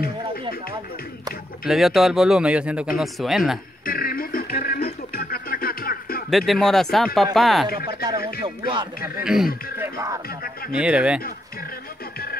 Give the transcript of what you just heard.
Le dio todo el volumen, yo siento que no suena. Desde Morazán, papá. Mire, ve.